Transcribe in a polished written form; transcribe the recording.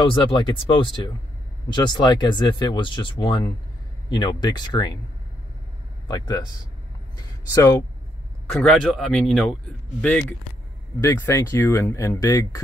Shows up like it's supposed to, just like as if it was just one, you know, big screen like this. So I mean, you know, big, big thank you and big